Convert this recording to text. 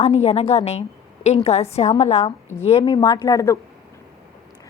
అని అనగానే ఇంకా శ్యామల ఏమీ మాట్లాడదు.